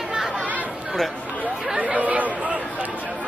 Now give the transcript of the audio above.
これ。